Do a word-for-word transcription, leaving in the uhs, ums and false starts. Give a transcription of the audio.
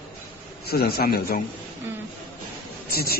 设成三秒钟。嗯。计。